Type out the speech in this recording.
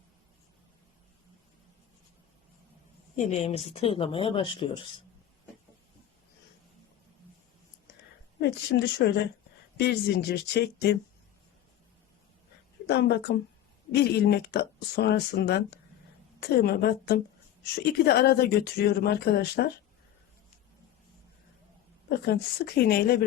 Yeleğimizi tığlamaya başlıyoruz. Evet, şimdi şöyle bir zincir çektim. Şuradan bakın, bir ilmek sonrasından tığıma battım. Şu ipi de arada götürüyorum arkadaşlar. Bakın sık iğne ile.